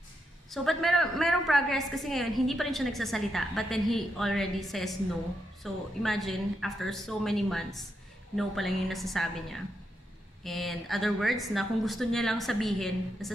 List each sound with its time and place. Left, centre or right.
0.5 s a woman's voice: centre